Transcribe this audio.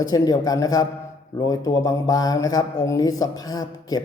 เช่นเดียวกันนะครับโรยตัวบางๆนะครับ องค์นี้สภาพเก็บ